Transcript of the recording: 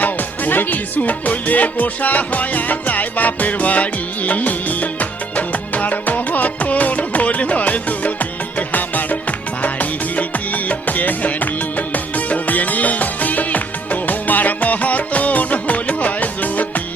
ওরে কিছু কইলে গোসা হয়া যায় বাপের বাড়ি। তোমার মহতন হল হয় যদি আমার বাড়ির গীত কেহানি। ও বিয়ানি, তোমার মহতন হল হয় যদি।